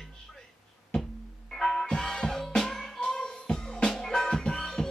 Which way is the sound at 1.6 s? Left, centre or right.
Centre.